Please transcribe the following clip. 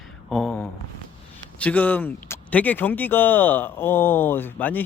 지금 되게 경기가 많이.